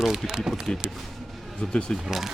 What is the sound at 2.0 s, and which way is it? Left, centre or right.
Speech, centre.